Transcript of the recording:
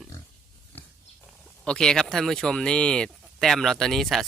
โอเคครับท่านผู้ชมนี่แต้มเราตอนนี้สะ